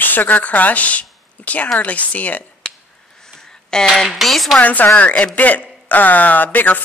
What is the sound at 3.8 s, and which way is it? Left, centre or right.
Speech, centre.